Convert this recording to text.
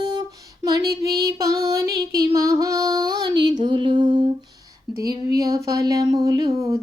మణిద్వీపానికి మహానిధులు, దివ్య ఫలములు.